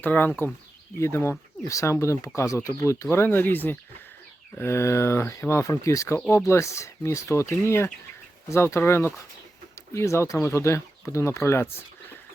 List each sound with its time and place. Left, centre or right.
0.0 s speech: left
0.9 s speech: left